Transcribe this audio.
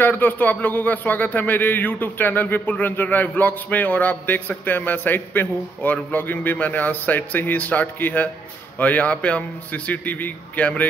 नमस्कार दोस्तों, आप लोगों का स्वागत है मेरे YouTube channel Vipul Ranjan Rai vlogs में। और आप देख सकते हैं मैं साइट पे हूँ और व्लॉगिंग भी मैंने आज साइट से ही स्टार्ट की है। और यहाँ पे हम सीसीटीवी कैमरे